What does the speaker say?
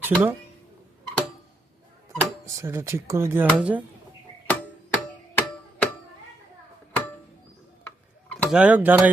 ছিল, তো সেটা ঠিক করে দেওয়া হয়েছে। যাই হোক, যারা।